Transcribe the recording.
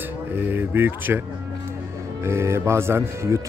Büyükçe. Bazen YouTube.